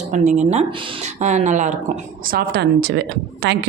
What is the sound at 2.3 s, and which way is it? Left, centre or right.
Speech, right.